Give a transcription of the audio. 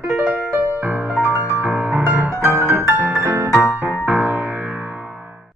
(no speech)